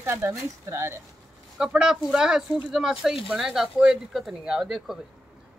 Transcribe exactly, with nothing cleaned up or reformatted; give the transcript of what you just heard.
आधा में इस तरह है, कपड़ा पूरा है, सूट जमा सही बनेगा, कोई दिक्कत नहीं आवे। देखो भाई।